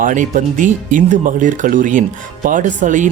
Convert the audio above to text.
ஆனைப்பந்தி இந்து மகளிர் கல்லூரியின் பாடசாலையின்